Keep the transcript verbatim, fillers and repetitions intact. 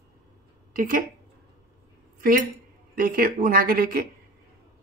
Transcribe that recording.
ठीक है। फिर देखिए ऊन आगे लेके।